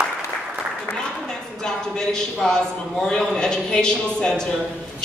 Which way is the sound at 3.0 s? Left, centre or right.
Centre.